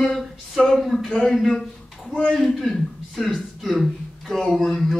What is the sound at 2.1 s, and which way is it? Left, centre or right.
Speech, left.